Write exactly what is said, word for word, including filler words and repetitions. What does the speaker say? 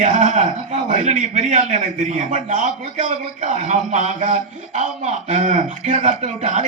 அதுல நீங்க பெரிய ஆளுன்னு எனக்கு தெரியும். ஆமா, நான் குளுக்காத குளுக்கா. ஆமா ஆகா. ஆமா. ஆ. அக்கறை காத்துல விட்டு ஆளே.